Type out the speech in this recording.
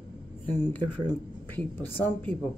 And different people, some people